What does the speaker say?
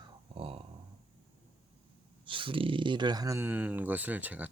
수리를 하는 것을 제가